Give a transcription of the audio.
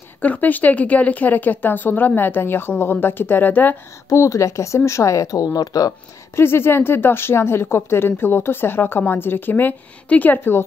45 dəqiqəlik hərəkətdən sonra Mədən yaxınlığındakı dərədə bulud ləkəsi müşayiət olunurdu. Prezidenti daşıyan helikopterin pilotu səhra komandiri kimi digər pilotlar.